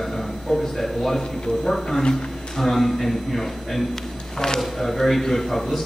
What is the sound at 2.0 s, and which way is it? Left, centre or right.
Speech, left.